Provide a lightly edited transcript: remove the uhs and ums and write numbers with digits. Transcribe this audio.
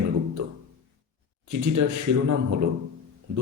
সেনগুপ্ত। চিঠিটার শিরোনাম হল।